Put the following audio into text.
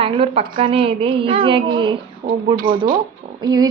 ಬ್ಯಾಂಗ್ಳೂರ್ ಪಕ್ಕನೇ ಇದೆ, ಈಸಿಯಾಗಿ ಹೋಗ್ಬಿಡ್ಬೋದು.